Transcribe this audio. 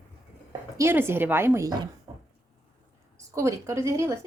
І розігріваємо її. Сковорідка розігрілася.